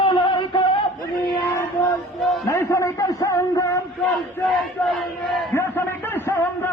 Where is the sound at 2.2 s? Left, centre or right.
Centre.